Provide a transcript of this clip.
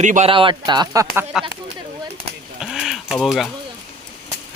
तरी बरा वाटता. हा बघा.